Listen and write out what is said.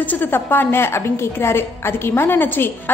சிரிச்சது தப்பா என்ன அப்படின்னு கேக்குறாரு. அதுக்கு இமான் அண்ணாச்சி,